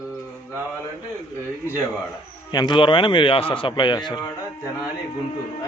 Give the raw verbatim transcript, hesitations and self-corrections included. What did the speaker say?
కావాలంటే విజయవాడ. ఎంత దూరమైనా మీరు చేస్తారు, సప్లై చేస్తారు. విజయవాడ, తెనాలి, గుంటూరు.